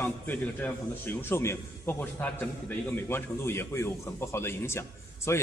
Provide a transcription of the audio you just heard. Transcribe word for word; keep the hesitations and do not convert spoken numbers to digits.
对这个遮阳棚的使用寿命，包括是它整体的一个美观程度，也会有很不好的影响。所以。